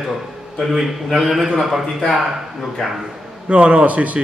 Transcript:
Per lui un allenamento, una partita non cambia. No, no, sì.